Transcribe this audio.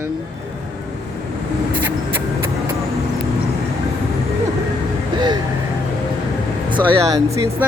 So ayan, since